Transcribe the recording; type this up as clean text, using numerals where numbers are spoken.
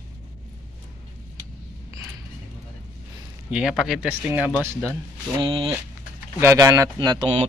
Hindi nga, pakitesting nga boss doon kung gaganat na tong.